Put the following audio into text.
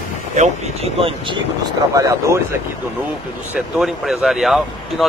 É um pedido antigo dos trabalhadores aqui do núcleo, do setor empresarial.